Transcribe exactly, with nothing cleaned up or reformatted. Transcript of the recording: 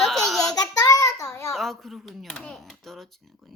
이렇게 얘가 떨어져요. 아, 그러군요. 네. 떨어지는군요.